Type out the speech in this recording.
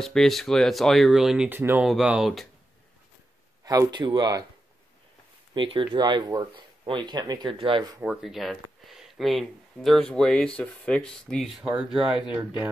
Basically, that's all you really need to know about how to make your drive work. Well, you can't make your drive work again. I mean, there's ways to fix these hard drives that are damaged.